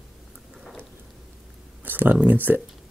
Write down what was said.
So glad we can fit.